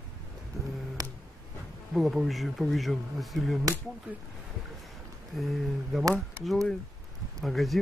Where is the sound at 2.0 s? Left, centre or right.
Centre.